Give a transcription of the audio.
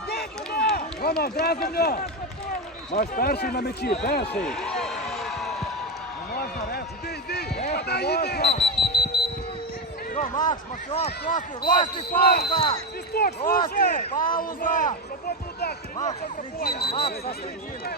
Рома, зразу в нього! Макс перший на м'ячі, перший. Не можна, реф. Іди, іди! Реф, не можна. Все, Макс, Макс, Ростик, Ростик, пауза! Свисток, Ростик, пауза! Свободный удар, Макс, перед центра поля. Макс, со середины.